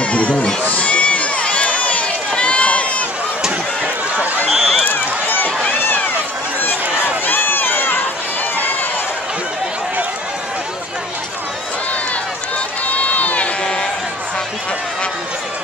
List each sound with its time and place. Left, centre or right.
0.0 s speech: left
0.7 s run: left
4.5 s run: centre
4.8 s run: left
7.2 s run: left
12.8 s run: left